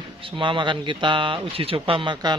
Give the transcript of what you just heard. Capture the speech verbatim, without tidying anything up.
Semua makan kita uji coba makan.